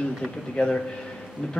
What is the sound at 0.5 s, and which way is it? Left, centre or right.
Speech, centre.